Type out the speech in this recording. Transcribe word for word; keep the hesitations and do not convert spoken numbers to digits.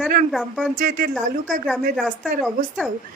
গ্রাম পঞ্চায়েতের লালুকা গ্রামের রাস্তার অবস্থাও।